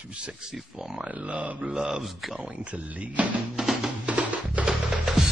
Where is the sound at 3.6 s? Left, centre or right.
Centre.